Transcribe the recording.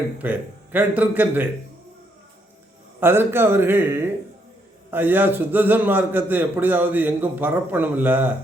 கேட்டிருக்கின்றேன். அதற்கு அவர்கள், ஐயா சுத்த சன்மார்க்கத்தை எப்படியாவது எங்கும் பரப்பணுமில்ல,